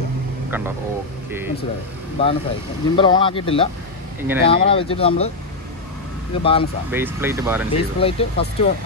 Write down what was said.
കണ്ടോ? ഓക്കെ, മനസ്സിലായോ? ബാലൻസ് ആയി. ജിംബൽ ഓൺ ആക്കിയിട്ടില്ല, ഇങ്ങനെ ക്യാമറ വെച്ചിട്ട് നമ്മൾ ഇത് ബാലൻസ് ആണ്. Base plate balance base plate first.